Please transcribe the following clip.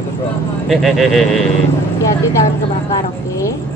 Hehehe. Hati-hati tangan kebakar, oke?